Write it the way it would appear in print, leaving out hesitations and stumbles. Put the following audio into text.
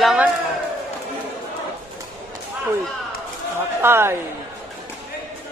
Kailangan. Uy, matay.